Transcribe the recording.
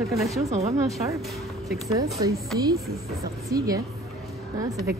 Chocolats chauds sont vraiment sharp. Fait que ça ici, c'est sorti, gars. Hein, ça fait.